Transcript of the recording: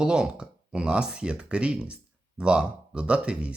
Головоломка. У нас є така рівність. 2 додати 8.